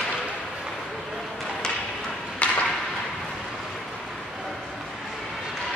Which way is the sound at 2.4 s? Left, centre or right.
Left.